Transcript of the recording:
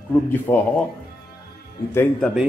Clube de forró. E tem também.